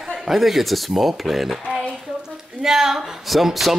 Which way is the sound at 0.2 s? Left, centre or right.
Centre.